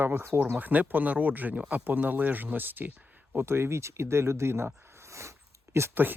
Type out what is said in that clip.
Формах, не по народженню, а по належності. От уявіть, іде людина із птахи.